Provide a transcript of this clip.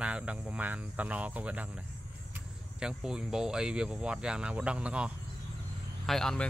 ណាដឹងប្រមាណតំណក៏វាដឹងដែរ។ អញ្ចឹងពូជអំបូរអីវាប្រវត្តិយ៉ាងណាវាដឹងទាំងអស់ហើយអត់មាន។